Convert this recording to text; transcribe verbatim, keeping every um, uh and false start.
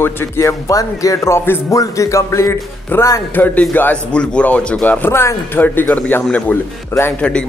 हो चुकी है वन के ट्रॉफीज बुल की complete, rank thirty guys, bull पूरा हो चुका है, रैंक थर्टी कर दिया हमने bull, rank thirty.